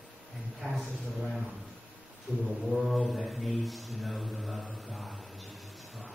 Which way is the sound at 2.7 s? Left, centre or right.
Centre.